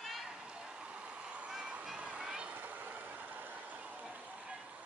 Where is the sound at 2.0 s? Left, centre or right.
Right.